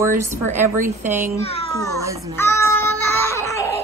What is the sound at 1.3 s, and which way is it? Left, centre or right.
Speech, centre.